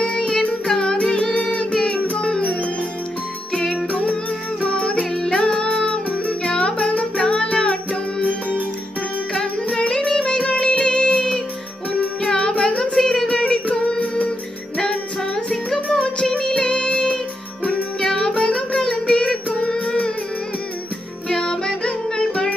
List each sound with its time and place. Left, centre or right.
0.0 s music: left
2.4 s music: left
3.5 s jingle: centre
3.9 s music: left
9.7 s music: left
12.9 s a sound: centre
13.9 s music: left
15.3 s music: centre
16.0 s music: left
18.8 s child singing: left
21.3 s music: centre